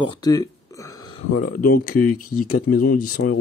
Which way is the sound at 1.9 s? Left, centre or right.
Left.